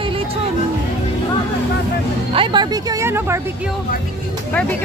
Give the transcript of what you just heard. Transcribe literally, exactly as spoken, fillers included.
Lechon. Ay, barbecue yan, oh, barbecue. Barbecue. Barbecue.